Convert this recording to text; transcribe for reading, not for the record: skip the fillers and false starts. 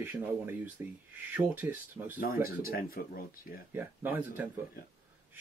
I want to use the shortest, most flexible. 9s And 10-foot rods, yeah. Yeah, 9s and 10 foot. Yeah.